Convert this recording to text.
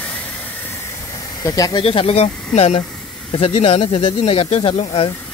Chặt chặt đây cho sạch luôn con. Nền nè. Sạch sạch dưới nền nó, sạch sạch dưới này gạch cho sạch luôn. Ừ.